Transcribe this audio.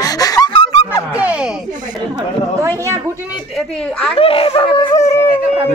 तो यहाँ घुटनी एथी आग।